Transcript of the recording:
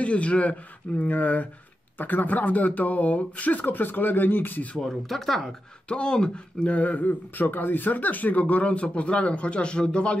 Że tak naprawdę to wszystko przez kolegę Nixie z forum. Tak, tak. To on, przy okazji serdecznie go gorąco pozdrawiam, chociaż dowalił.